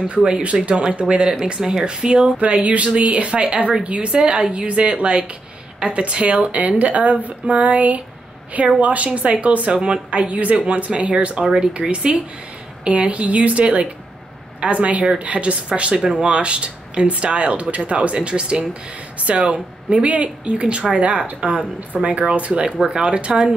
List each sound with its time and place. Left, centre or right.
0.6 s speech: right
2.3 s speech: right
11.4 s speech: centre
11.9 s speech: right
22.5 s speech: right